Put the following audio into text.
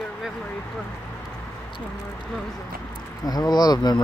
Your memory for one more closer. I have a lot of memories.